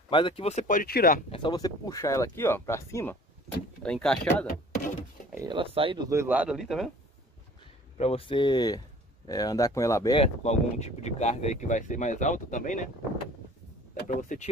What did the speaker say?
Mas aqui você pode tirar, é só você puxar ela aqui, ó, pra cima. Ela é encaixada. Aí ela sai dos dois lados ali, tá vendo? Pra você andar com ela aberta, com algum tipo de carga aí que vai ser mais alta também, né? Dá pra você tirar.